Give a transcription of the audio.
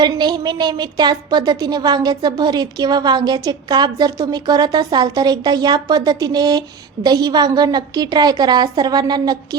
तर नेहमी नेहमी त्याच पद्धतीने वांग्याचं भरीत किंवा वांग्याचे काप जर तुम्ही करत असाल तर एकदा या पद्धतीने दही वांगं नक्की ट्राय करा, सर्वांना नक्की.